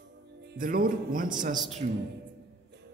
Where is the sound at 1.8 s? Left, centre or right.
Right.